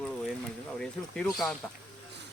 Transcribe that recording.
ಏನು ಮಾಡಿದ್ರು, ಅವ್ರ ಹೆಸರು ತಿರುಕ ಅಂತ.